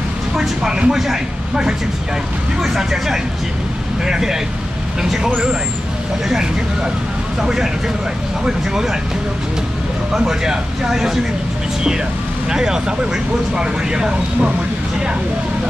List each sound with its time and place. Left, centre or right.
0.4 s speech: centre
6.2 s speech: centre
10.1 s speech: centre
12.4 s speech: centre